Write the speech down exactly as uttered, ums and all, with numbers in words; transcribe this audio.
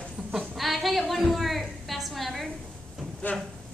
Uh, can I get one more best one ever? Yeah.